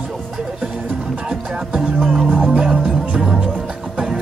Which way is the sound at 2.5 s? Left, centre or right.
Right.